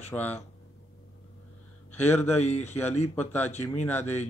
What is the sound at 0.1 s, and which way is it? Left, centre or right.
Speech, centre.